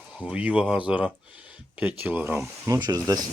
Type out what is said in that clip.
Її вага зараз 5 кг. Ну, через 10.